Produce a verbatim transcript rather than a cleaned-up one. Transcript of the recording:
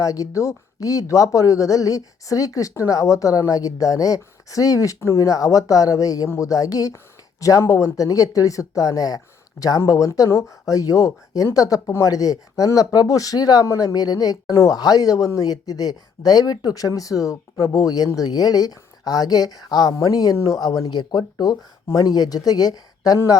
ಆಗಿದ್ದು ಈ ದ್ವಾಪರಯುಗದಲ್ಲಿ ಶ್ರೀಕೃಷ್ಣನ ಅವತಾರನಾಗಿದ್ದಾನೆ, ಶ್ರೀ ವಿಷ್ಣುವಿನ ಅವತಾರವೇ ಎಂಬುದಾಗಿ ಜಾಂಬವಂತನಿಗೆ ತಿಳಿಸುತ್ತಾನೆ. ಜಾಂಬವಂತನು, ಅಯ್ಯೋ ಎಂಥ ತಪ್ಪು ಮಾಡಿದೆ, ನನ್ನ ಪ್ರಭು ಶ್ರೀರಾಮನ ಮೇಲೇ ನಾನು ಆಯುಧವನ್ನು ಎತ್ತಿದೆ, ದಯವಿಟ್ಟು ಕ್ಷಮಿಸು ಪ್ರಭು ಎಂದು ಹೇಳಿ ಹಾಗೆ ಆ ಮಣಿಯನ್ನು ಅವನಿಗೆ ಕೊಟ್ಟು ಮಣಿಯ ಜೊತೆಗೆ ತನ್ನ.